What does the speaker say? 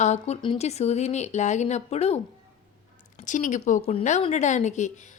ఆకు నుంచి సూదిని లాగినప్పుడు చినిగిపోకుండా ఉండడానికి.